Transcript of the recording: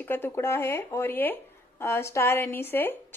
का टुकड़ा है और ये स्टार एनीस है।